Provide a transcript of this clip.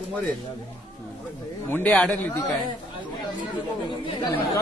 मुंडे अडकली ती काय?